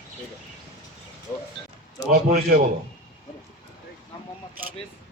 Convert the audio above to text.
তোমার পরিচয় বলো। নাম মোহাম্মদ পারভেজ।